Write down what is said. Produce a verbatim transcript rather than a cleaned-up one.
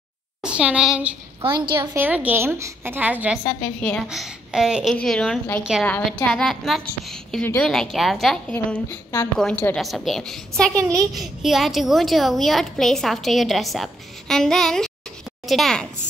Challenge: go into your favorite game that has dress up if you uh, if you don't like your avatar that much. If you do like your avatar, you can not go into a dress up game. Secondly, you have to go into a weird place after you dress up, and then to dance.